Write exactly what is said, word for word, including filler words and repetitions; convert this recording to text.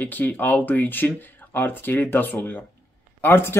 Eki aldığı için artikeli das oluyor. Artikel.